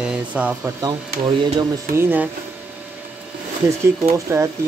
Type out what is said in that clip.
साफ़ करता हूँ। और ये जो मशीन है इसकी कॉस्ट है।